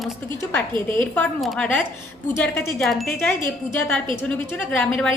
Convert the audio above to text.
সমস্ত কিছু পাঠিয়ে দেয়। এরপর মহারাজ পূজার কাছে জানতে চায় যে পূজা তার পেছনে পেছনে গ্রামের বাড়ি।